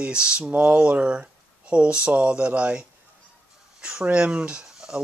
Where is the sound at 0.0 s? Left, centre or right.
Centre.